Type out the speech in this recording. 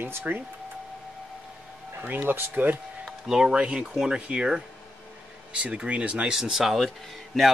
Green screen. Green looks good. Lower right hand corner here, you see the green is nice and solid. Now